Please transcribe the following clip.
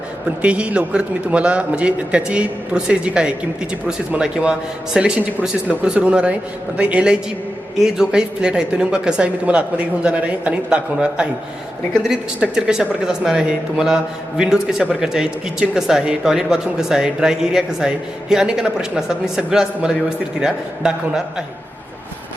पण तेही लवकरच मी तुम्हाला, म्हणजे त्याची प्रोसेस जी काय आहे, किमतीची प्रोसेस म्हणा किंवा सिलेक्शनची प्रोसेस लवकर सुरू होणार आहे. पण ते LIG A जो काही फ्लॅट आहे तो नेमका कसा आहे, मी तुम्हाला आतमध्ये घेऊन जाणार आहे आणि दाखवणार आहे. तर एकंदरीत स्ट्रक्चर कशा प्रकारचं असणार आहे, तुम्हाला विंडोज कशा प्रकारचे आहेत, किचन कसं आहे, टॉयलेट बाथरूम कसं आहे, ड्राय एरिया कसा आहे, हे अनेकांना प्रश्न असतात. मी सगळं आज तुम्हाला व्यवस्थितरित्या दाखवणार आहे.